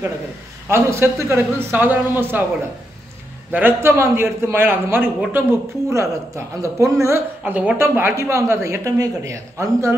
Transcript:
கிடக்குது. அதுவும் செத்து கிடக்குறது சாதாரணமாக சாவலை. இந்த ரத்த வாந்தி எடுத்து மயில அந்த மாதிரி உடம்பு பூரா ரத்தம். அந்த பொண்ணு அந்த உடம்பு அடி வாங்காத இடமே கிடையாது. அந்த